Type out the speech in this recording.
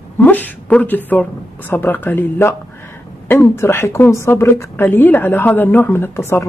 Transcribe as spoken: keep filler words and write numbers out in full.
مش برج الثور صبره قليل، لا، أنت راح يكون صبرك قليل على هذا النوع من التصرف.